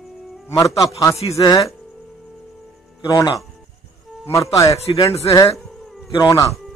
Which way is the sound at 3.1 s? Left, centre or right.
Left.